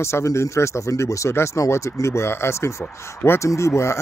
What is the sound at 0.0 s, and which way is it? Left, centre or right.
Speech, left.